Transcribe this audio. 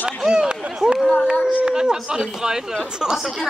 Ich bin allergisch gegen das Ding. Was ich